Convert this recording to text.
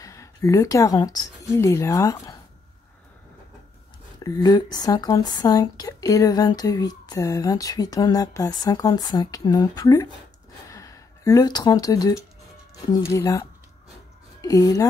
Le 40, il est là. Le 55 et le 28. 28, on n'a pas. 55 non plus. Le 32, il est là et là.